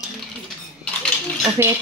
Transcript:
โอเค